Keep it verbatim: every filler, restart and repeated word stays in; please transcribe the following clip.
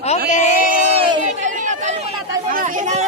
Okay.